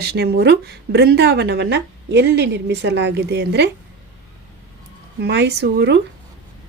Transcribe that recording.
ಪ್ರಶ್ನೆ 3, ಬೃಂದಾವನವನ್ನು ಎಲ್ಲಿ ನಿರ್ಮಿಸಲಾಗಿದೆ ಅಂದರೆ ಮೈಸೂರು.